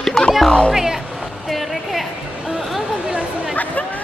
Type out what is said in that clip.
Ini aku kayak Tere kayak kompilasi nggak jelas.